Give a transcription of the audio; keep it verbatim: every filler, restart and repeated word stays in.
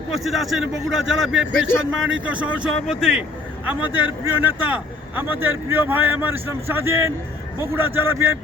উপস্থিত আছেন বগুড়া জেলা বিএনপির সম্মানিত সহসভাপতি, আমাদের প্রিয় নেতা, আমাদের প্রিয় ভাই আমার ইসলাম স্বাধীন, বগুড়া জেলা বিএনপি।